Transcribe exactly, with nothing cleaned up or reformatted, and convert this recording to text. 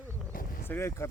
सगळे.